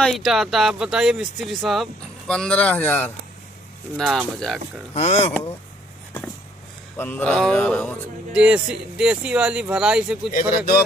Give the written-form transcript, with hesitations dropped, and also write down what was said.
ईटा आता है, आप बताइए मिस्त्री साहब? 15,000। ना मजाक कर। हाँ हो, 15,000। देसी वाली भराई से कुछ फर्क है?